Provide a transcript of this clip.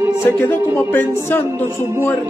Se quedó como pensando en sus muertos.